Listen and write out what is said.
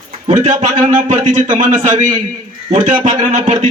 उडत्या पाखरांना परतीची तमा नसावी, उडत्या पाखरांना परती.